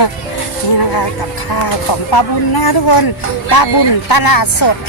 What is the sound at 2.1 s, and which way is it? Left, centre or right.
A woman's voice, left.